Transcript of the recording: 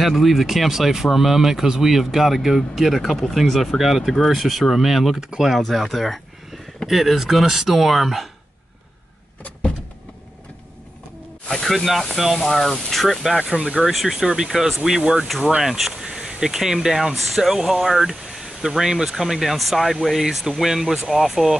Had to leave the campsite for a moment because we have got to go get a couple things I forgot at the grocery store. Man, look at the clouds out there. It is gonna storm. I could not film our trip back from the grocery store because we were drenched. It came down so hard. The rain was coming down sideways. The wind was awful.